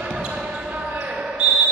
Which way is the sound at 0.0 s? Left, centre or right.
Right.